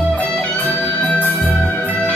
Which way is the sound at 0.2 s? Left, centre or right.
Left.